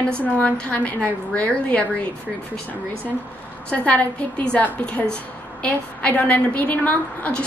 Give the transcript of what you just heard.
In a long time, and I rarely ever eat fruit for some reason. So I thought I'd pick these up because if I don't end up eating them all, I'll just